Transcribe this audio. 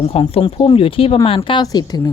ของทรงพุ่มอยู่ที่ประมาณ 90ถึง